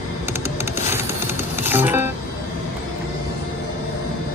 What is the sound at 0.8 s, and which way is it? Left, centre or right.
Music, centre.